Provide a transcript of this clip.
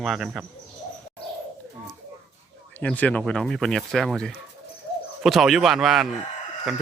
ว่ากันครับ เฮียนเซียนออกพี่น้องมีปะเนียดแซ่บมาสิ ผู้เฒ่าอยู่บ้านว่าอั่นคัน